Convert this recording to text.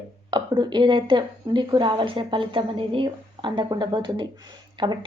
అప్పుడు ఏదైతే నీకు రావాల్సిన ఫలితం అనేది అందకుండా పోతుంది. కాబట్టి.